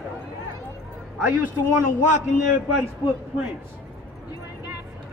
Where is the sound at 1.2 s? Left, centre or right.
Right.